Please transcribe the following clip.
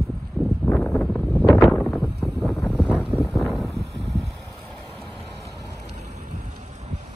(no speech)